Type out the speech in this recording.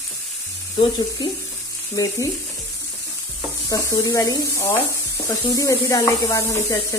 2 चुटकी मेथी कस्तूरी वाली, और कसूरी मेथी डालने के बाद हम इसे अच्छे